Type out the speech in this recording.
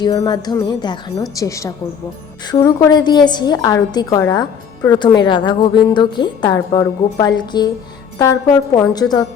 ভিডিওর মাধ্যমে দেখানোর চেষ্টা করব। শুরু করে দিয়েছি আরতি করা। প্রথমে রাধা গোবিন্দকে, তারপর গোপালকে, তারপর পঞ্চতত্ত্ব।